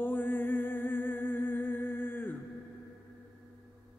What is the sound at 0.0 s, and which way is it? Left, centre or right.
Music, left.